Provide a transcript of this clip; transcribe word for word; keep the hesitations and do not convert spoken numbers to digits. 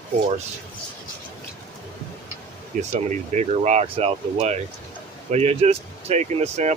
Course, get some of these bigger rocks out the way. But yeah, just taking the sample.